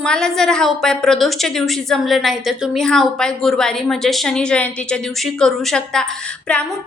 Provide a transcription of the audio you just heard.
तुम्हाला जर हा उपाय प्रदोषच्या दिवशी जमलं नाही तर तुम्ही हा उपाय गुरुवारी म्हणजे शनी जयंतीच्या दिवशी करू शकता. प्रामुख्याने.